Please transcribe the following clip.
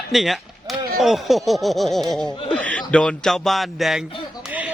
นี่ฮะ โอ้โห โดนเจ้าบ้านแดง